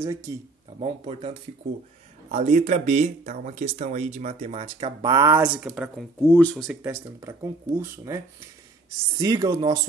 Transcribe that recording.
Aqui, tá bom? Portanto, ficou a letra B, tá? Uma questão aí de matemática básica para concurso, você que está estudando para concurso, né? Siga o nosso